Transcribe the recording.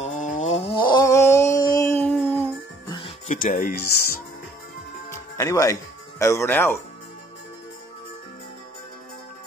For days. Anyway, over and out.